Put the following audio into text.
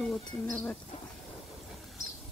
పోతుంది ఎవరితో.